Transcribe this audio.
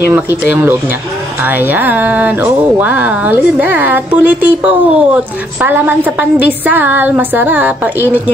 Yung makita yung loob niya. Ayan. Oh, wow. Look at that. Pulitipot. Palaman sa pandesal. Masarap. Painit nyo.